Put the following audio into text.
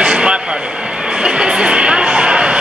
This is my party. This is my party.